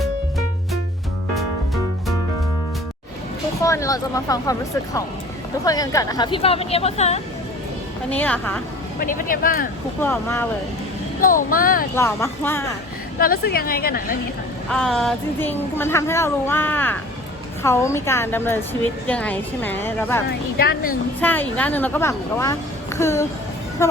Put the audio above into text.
ทุกคนเราจะมาฟังความรู้สึกของทุกคนกันก่อนนะคะ พี่ปาเป็นไงบ้างคะ วันนี้เหรอคะ วันนี้เป็นไงบ้าง คุกหล่อมากเลย หล่อมาก หล่อมากมาก เรารู้สึกยังไงกับหนังเรื่องนี้คะ จริงๆ มันทำให้เรารู้ว่าเขามีการดำเนินชีวิตยังไงใช่ไหมแล้วแบบ ใช่อีกด้านหนึ่ง ใช่อีกด้านหนึ่งเราก็แบบเหมือนกับว่า คือ